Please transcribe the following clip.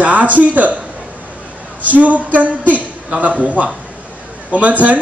辖区的休耕地，让它活化。我们成。